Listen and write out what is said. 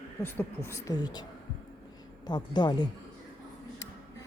Просто пуф стоїть. Так, далі.